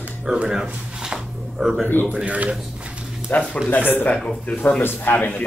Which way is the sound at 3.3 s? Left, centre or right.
Left.